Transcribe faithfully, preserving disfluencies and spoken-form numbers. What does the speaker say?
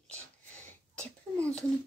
Deprem olduğunu.